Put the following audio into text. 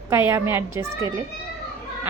काही आम्ही ॲडजस्ट केले.